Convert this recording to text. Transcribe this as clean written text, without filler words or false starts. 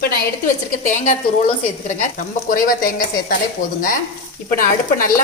இப்போ நான் எடுத்து வச்சிருக்க தேங்காய் துருவலும் சேர்த்துக்கிறேங்க. ரொம்ப குறைவாக தேங்காய் சேர்த்தாலே போதுங்க. இப்போ நான் அடுப்பை நல்லா